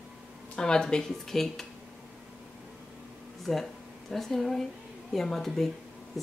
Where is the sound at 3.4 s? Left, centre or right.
Centre.